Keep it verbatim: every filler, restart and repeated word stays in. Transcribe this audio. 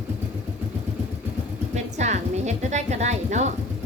เป็นช่างนี่เฮ็ดได้ก็ได้เนาะ.